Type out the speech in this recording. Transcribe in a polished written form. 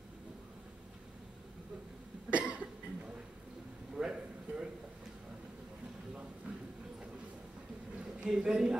Correct? Hey, Betty,